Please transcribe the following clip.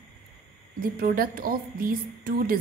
The product of these two